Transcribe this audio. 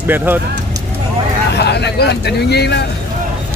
Biệt hơn. Này của thằng Trần Nguyên Nhiên đó.